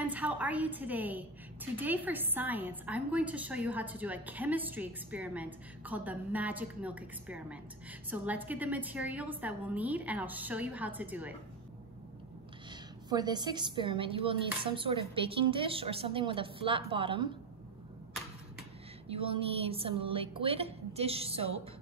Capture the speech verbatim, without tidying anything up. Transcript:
How are you today? Today for science, I'm going to show you how to do a chemistry experiment called the magic milk experiment. So let's get the materials that we'll need and I'll show you how to do it. For this experiment, you will need some sort of baking dish or something with a flat bottom. You will need some liquid dish soap.